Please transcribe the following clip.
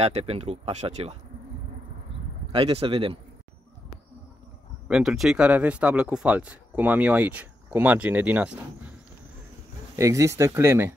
Pentru așa ceva. Haideți să vedem. Pentru cei care aveți tablă cu falț, cum am eu aici, cu margine din asta, există cleme.